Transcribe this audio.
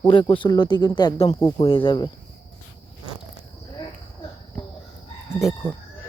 পুরে কচুরলতি কিন্তু একদম কুক হয়ে যাবে। দেখুন।